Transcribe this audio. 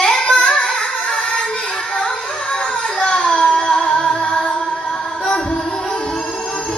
मालिक मौला कहूँ।